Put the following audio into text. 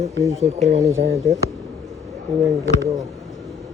Reel shoot કરવાની છે અહીંયા તે. ઇવેન્ટ જો.